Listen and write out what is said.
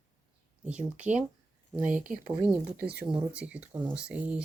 гілки, на яких повинні бути в цьому році квітконоси. І